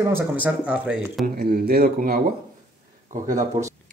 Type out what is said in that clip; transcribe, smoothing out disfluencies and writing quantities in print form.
Vamos a comenzar a freír. El dedo con agua, coge la porción.